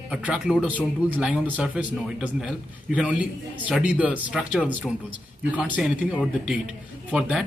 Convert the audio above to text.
A truckload of stone tools lying on the surface, no, it doesn't help. You can only study the structure of the stone tools. You can't say anything about the date. For that,